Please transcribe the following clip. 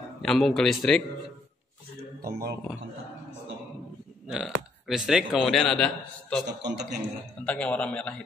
Nyambung ke listrik. Tombol kontak stop. Ya, listrik, kemudian ada stop kontak yang merah. Kontak yang warna merah.